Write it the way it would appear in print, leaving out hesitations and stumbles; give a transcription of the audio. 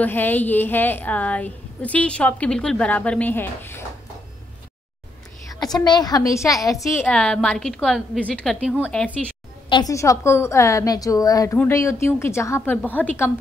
है ये है उसी शॉप के बिल्कुल बराबर में है। अच्छा, मैं हमेशा ऐसी मार्केट को विज़िट करती हूँ, ऐसी शॉप को मैं जो ढूंढ रही होती हूँ कि जहाँ पर बहुत ही कम।